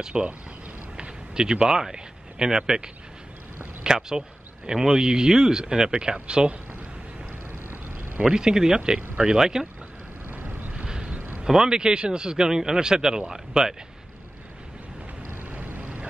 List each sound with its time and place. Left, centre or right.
0.0 s speech: right
0.9 s a sound: right
3.8 s a man's voice: centre
8.2 s a man's voice: centre
10.2 s vehicle: right
10.7 s vehicle: right
11.1 s a sound: right
11.4 s a man's voice: centre
15.4 s vehicle: right